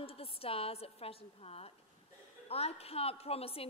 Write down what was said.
Under the stars at Fratton Park. I can't promise